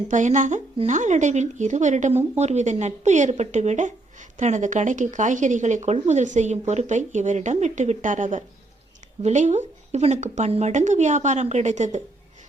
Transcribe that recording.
பயனாக நாளடைவில் இருவரிடமும் ஒருவித நட்பு ஏற்பட்டுவிட தனது கடைக்கு காய்கறிகளை கொள்முதல் செய்யும் பொறுப்பை இவரிடம் விட்டுவிட்டார் அவர். விளைவு, இவனுக்கு பன்மடங்கு வியாபாரம் கிடைத்தது.